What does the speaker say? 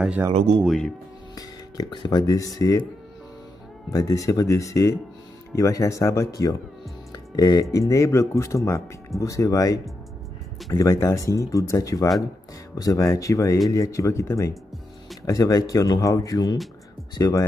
Já logo hoje. Que é que você vai descer, vai descer, vai descer e vai achar essa aba aqui, ó. Enable Custom Map. Ele vai estar assim, tudo desativado. Você vai ativar ele e ativa aqui também. Aí você vai aqui, ó, no round 1, você vai